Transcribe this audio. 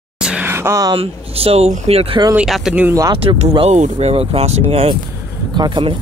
So we are currently at the New Lothrop Road railroad crossing. We have a car coming.